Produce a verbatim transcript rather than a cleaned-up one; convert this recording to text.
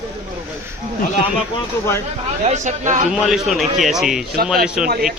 હાલો, આમાં કોણ તું ભાઈ? ચુમ્માલીસો ને એક્યાસી, ચુમ્માલીસો.